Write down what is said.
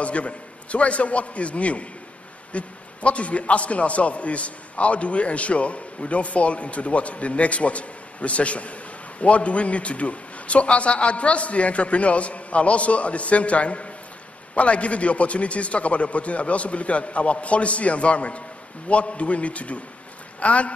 Was given. So when I say what is new, what we should be asking ourselves is, how do we ensure we don't fall into the what? The next what? Recession. What do we need to do? So as I address the entrepreneurs, I'll also at the same time, while I give you the opportunities, talk about the opportunities, I'll also be looking at our policy environment. What do we need to do? And